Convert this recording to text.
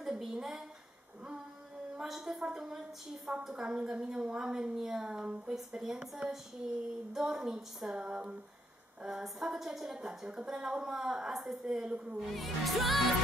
De bine. Mă ajută foarte mult și faptul că am lângă mine oameni cu experiență și dornici să facă ceea ce le place, că până la urmă asta este lucru.